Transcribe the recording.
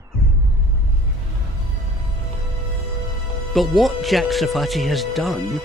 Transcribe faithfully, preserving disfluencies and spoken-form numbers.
But what Jack Sarfatti has done